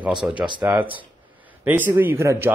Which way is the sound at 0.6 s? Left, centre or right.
Centre.